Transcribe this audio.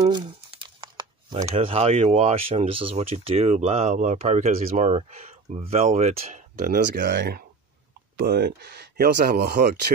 Like, here's how you wash him. This is what you do, blah, blah. Probably because he's more velvet than this guy. But he also have a hook, too.